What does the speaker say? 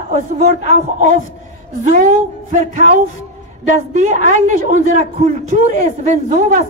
Es wird auch oft so verkauft, dass die eigentlich unsere Kultur ist, wenn sowas.